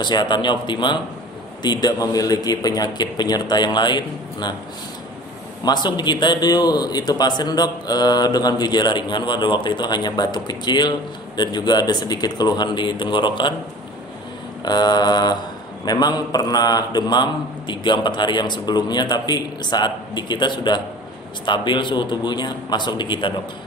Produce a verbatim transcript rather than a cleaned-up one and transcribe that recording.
Kesehatannya optimal, tidak memiliki penyakit penyerta yang lain. Nah, masuk di kita itu, itu pasien dok eh, dengan gejala ringan pada waktu itu hanya batuk kecil dan juga ada sedikit keluhan di tenggorokan. Eh, memang pernah demam tiga empat hari yang sebelumnya, tapi saat di kita sudah stabil suhu tubuhnya, masuk di kita dok.